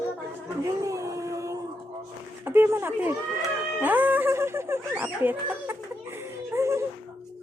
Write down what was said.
Galing. Apir man, apir. Ah, apir.